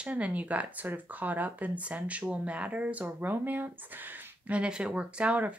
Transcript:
and you got sort of caught up in sensual matters or romance. And if it worked out or if